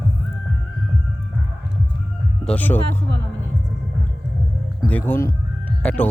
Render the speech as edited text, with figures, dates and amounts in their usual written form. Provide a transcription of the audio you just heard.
দর্শক দেখুন, একটা।